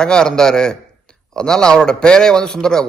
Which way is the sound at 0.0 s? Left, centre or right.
Centre.